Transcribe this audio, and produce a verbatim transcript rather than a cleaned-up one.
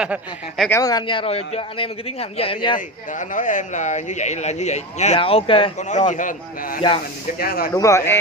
Em cảm ơn anh nha, rồi cho anh em mình cứ tiến hành với em nha. Rồi anh nói em là như vậy là như vậy nha. Dạ ok. rồi. Không có nói gì hơn là anh dạ. em mình chắc giá thôi. Đúng rồi.